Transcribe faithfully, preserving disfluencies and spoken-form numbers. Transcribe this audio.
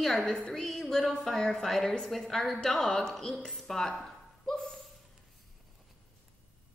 We are the three little firefighters with our dog, Ink Spot. Woof.